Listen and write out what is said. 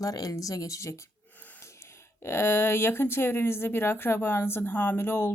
Elinize geçecek. Yakın çevrenizde bir akrabanızın hamile olduğu.